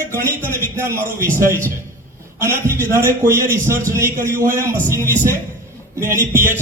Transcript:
ગણિત અને વિજ્ઞાન મારો વિષય છે. આનાથી વધારે કોઈએ રિસર્ચ નહીં કર્યું હોય આ મશીન વિશે. મેં એની પીએચ.